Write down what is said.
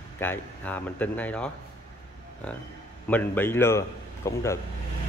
Kệ, mình tin ai đó, mình bị lừa cũng được.